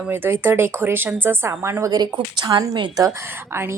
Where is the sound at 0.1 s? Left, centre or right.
Right.